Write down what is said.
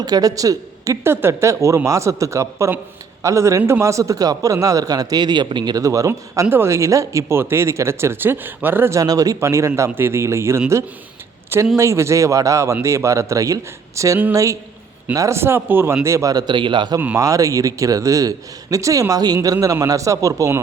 கிடச்சி கிட்டத்தட்ட ஒரு மாதத்துக்கு அப்புறம் அல்லது 2 மாதத்துக்கு அப்புறம் தான் அதற்கான தேதி அப்படிங்கிறது வரும். அந்த வகையில் இப்போது தேதி கிடச்சிருச்சு. வர்ற ஜனவரி 12ஆம் தேதியில் இருந்து சென்னை விஜயவாடா வந்தே பாரத் ரயில் சென்னை நர்சாப்பூர் வந்தே பாரத் ரயிலாக மாற இருக்கிறது. நிச்சயமாக இங்கிருந்து நம்ம நர்சாப்பூர் போகணும்.